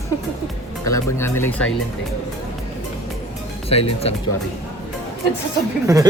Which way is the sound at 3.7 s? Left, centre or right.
Left.